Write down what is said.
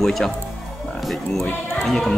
1ចុះបាទលេខ1ហើយយើងកំ